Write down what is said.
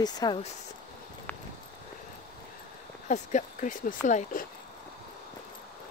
This house has got Christmas light.